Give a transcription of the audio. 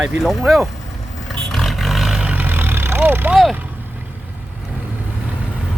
พี่หลงเร็ว เอาไป